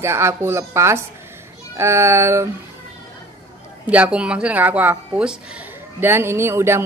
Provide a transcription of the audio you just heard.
Gak aku lepas, gak aku, maksudnya gak aku hapus. Dan ini udah.